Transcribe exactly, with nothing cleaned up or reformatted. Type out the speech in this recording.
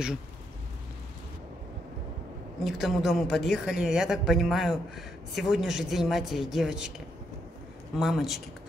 Не к тому дому подъехали. Я так понимаю, сегодня же день матери девочки. Мамочки.